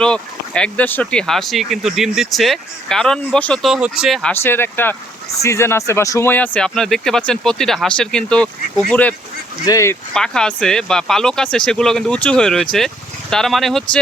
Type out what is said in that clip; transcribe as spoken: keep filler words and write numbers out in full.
এক দেড়শোটি হাঁসই কিন্তু ডিম দিচ্ছে। কারণবশত হচ্ছে হাঁসের একটা সিজন আছে বা সময় আছে। আপনারা দেখতে পাচ্ছেন প্রতিটা হাঁসের কিন্তু উপরে যে পাখা আছে বা পালক আছে সেগুলো কিন্তু উঁচু হয়ে রয়েছে। তার মানে হচ্ছে।